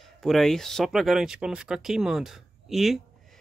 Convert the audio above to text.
Por aí, só para garantir, para não ficar queimando. E